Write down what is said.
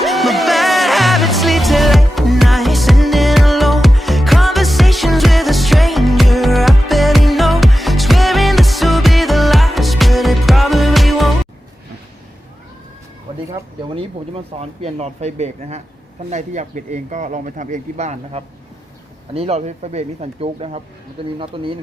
My bad habits lead to late nights ending alone. Conversations with a stranger I barely know. Swearing this will be the last, but it probably won't. สวัสดีครับ เดี๋ยววันนี้ผมจะมาสอนเปลี่ยนหลอดไฟเบรกนะฮะ ท่านใดที่อยากเปลี่ยนเองก็ลองไปทำเองที่บ้านนะครับ อันนี้หลอดไฟเบรกนิสสันจุกนะครับ มันจะมีน็อตตัวนี้